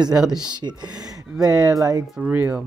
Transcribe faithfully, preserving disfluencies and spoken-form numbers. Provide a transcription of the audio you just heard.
Zelda shit. Man, like, for real.